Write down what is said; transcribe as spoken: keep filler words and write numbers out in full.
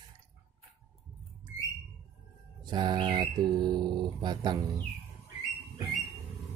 Satu batang.